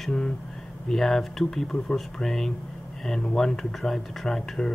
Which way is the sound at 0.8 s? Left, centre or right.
Centre.